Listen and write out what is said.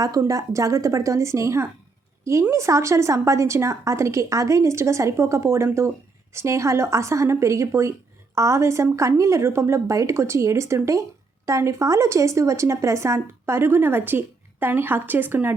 రాకుండా జాగ్రత్త పడుతోంది స్నేహ. ఎన్ని సాక్ష్యాలు సంపాదించినా అతనికి అగైనెస్ట్గా సరిపోకపోవడంతో స్నేహలో అసహనం పెరిగిపోయి ఆవేశం కన్నీళ్ల రూపంలో బయటకొచ్చి ఏడుస్తుంటే తనని ఫాలో చేస్తూ వచ్చిన ప్రశాంత్ పరుగున వచ్చి తనని హక్ చేసుకున్నాడు.